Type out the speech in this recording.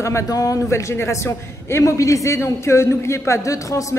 Ramadan, nouvelle génération est mobilisée. Donc n'oubliez pas de transmettre.